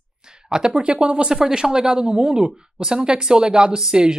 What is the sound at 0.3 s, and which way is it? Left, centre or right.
Speech, centre.